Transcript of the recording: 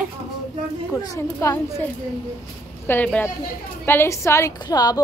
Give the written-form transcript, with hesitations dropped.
कुर्सी दुकान से। कलर बड़ा पहले सारी खराब।